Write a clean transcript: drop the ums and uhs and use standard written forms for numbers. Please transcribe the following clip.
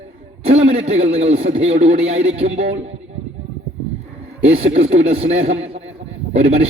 ചില മിനിറ്റുകൾ നിങ്ങൾ ശ്രദ്ധയോടുകൂടിയായിരിക്കുമ്പോൾ യേശുക്രിസ്തുവിന്റെ സ്നേഹം ഒരു മനുഷ്യ.